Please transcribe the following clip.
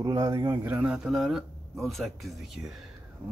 Uriladigan granatalari 0.8niki.